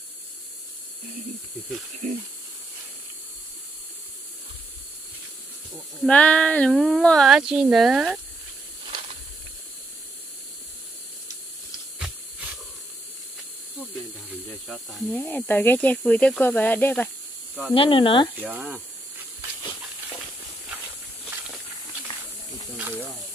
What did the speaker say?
Ba, đúng rồi, chị nữa. Nè, tới cái che phủi tới qua bà đây bà. Nhớ nữa nó.